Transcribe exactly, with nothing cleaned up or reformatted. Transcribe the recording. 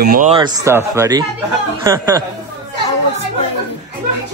More stuff, buddy.